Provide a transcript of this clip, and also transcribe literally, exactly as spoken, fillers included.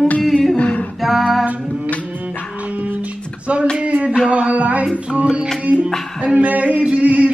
We would die. So live your life fully, and maybe.